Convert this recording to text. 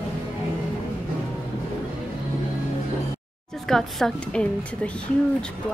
Just got sucked into the huge